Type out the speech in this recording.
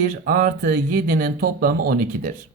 Artı 7'nin toplamı 12'dir.